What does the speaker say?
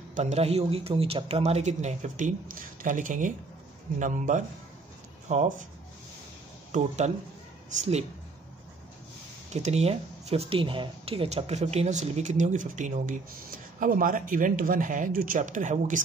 15 ही होगी, क्योंकि चैप्टर हमारे कितने हैं 15। तो यहाँ लिखेंगे number of total slip कितनी है, 15 है, ठीक है। चैप्टर 15 है, स्लिप भी कितनी होगी, 15 होगी। अब हमारा इवेंट 1 है, जो चैप्टर है वो किस